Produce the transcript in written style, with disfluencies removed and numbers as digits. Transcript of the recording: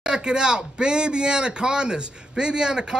Check it out, baby anacondas. Baby anacondas.